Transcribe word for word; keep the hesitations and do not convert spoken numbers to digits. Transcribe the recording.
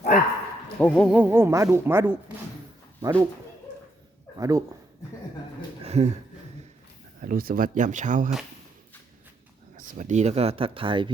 โอ้โหโอ้โหหมาดุหมาดุ หมาดุ หมาดุ อรุณสวัสดิ์ยามเช้าครับ สวัสดีแล้วก็ทักทาย